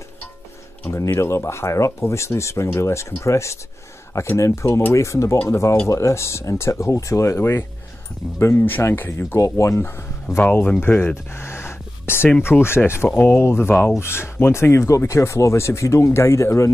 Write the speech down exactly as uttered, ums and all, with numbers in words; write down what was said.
I'm gonna need it a little bit higher up, obviously the spring will be less compressed. I can then pull them away from the bottom of the valve like this and tip the whole tool out of the way. Boom shanka, you've got one valve inputted. Same process for all the valves. One thing you've got to be careful of is if you don't guide it around